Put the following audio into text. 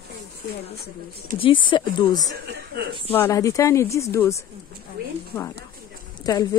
فيها 10 12. 10 12، voilà، هذه تاني 10 12، voilà تاع.